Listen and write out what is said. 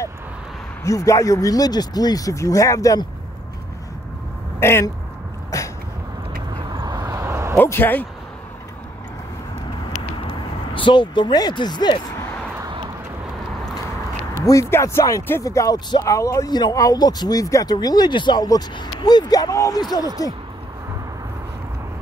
You've got your religious beliefs if you have them. And okay. So the rant is this. We've got scientific outlooks. We've got the religious outlooks. We've got all these other things.